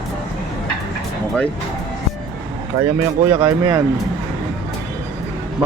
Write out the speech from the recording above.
Okay. Kaya mo yan, kuya, kaya mo yan.